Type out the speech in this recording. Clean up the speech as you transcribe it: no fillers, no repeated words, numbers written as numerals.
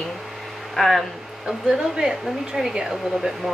A little bit, let me try to get a little bit more.